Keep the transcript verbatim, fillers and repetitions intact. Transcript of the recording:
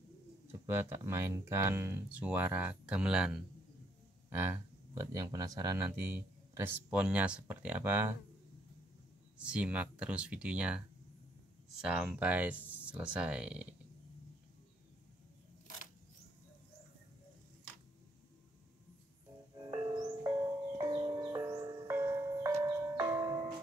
Coba tak mainkan suara gamelan. Nah, buat yang penasaran nanti responnya seperti apa, simak terus videonya sampai selesai.